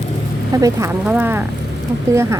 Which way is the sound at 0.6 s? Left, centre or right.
Centre.